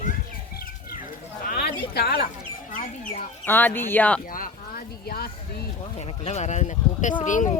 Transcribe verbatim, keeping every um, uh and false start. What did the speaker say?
ஆதி காலா. ஆதியா. எனக்கெல்லாம் வராது. நான் கூட்ட ஸ்ரீ.